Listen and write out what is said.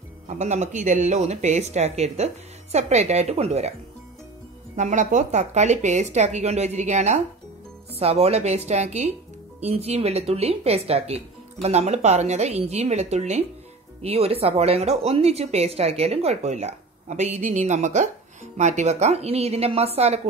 അപ്പം നമുക്ക് ഇതെല്ലാം ഒന്ന് പേസ്റ്റാക്കിയെടുത്ത് സെപ്പറേറ്റ് ആയിട്ട് കൊണ്ടുവരാം. നമ്മളപ്പോൾ തക്കാളി പേസ്റ്റാക്കി കൊണ്ട് വെച്ചിരിക്കുകയാണ്, സവോള പേസ്റ്റാക്കി, ഇഞ്ചിയും വെളുത്തുള്ളിയും പേസ്റ്റാക്കി. അപ്പം നമ്മൾ പറഞ്ഞത് ഇഞ്ചിയും വെളുത്തുള്ളിയും ഈ ഒരു സവോളയും കൂടെ ഒന്നിച്ച് പേസ്റ്റാക്കിയാലും കുഴപ്പമില്ല. അപ്പം ഇതിനി നമുക്ക് മാറ്റി വെക്കാം. ഇനി ഇതിന്റെ മസാല.